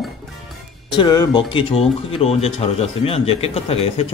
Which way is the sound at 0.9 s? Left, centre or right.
Centre.